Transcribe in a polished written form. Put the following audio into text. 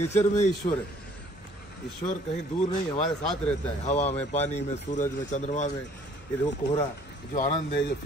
Nature में ईश्वर है, ईश्वर कहीं दूर नहीं, हमारे साथ रहता है, हवा में, पानी में, सूरज में, चंद्रमा में। ये देखो कोहरा, जो आनंद है, जो।